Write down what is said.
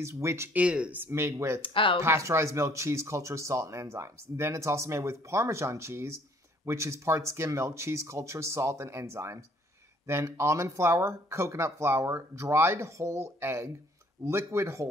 Which is made with pasteurized milk, cheese, culture, salt, and enzymes. Then it's also made with Parmesan cheese, which is part skim milk, cheese culture, salt, and enzymes. Then almond flour, coconut flour, dried whole egg, liquid whole